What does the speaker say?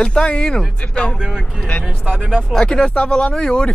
Ele tá indo. A gente se perdeu aqui, a gente tá dentro da floresta. É que nós tava lá no Yuri.